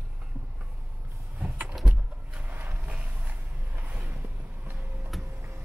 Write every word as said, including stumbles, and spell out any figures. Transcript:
(no speech)